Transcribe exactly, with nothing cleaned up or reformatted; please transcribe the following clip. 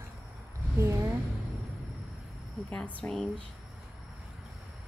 Here, the gas range.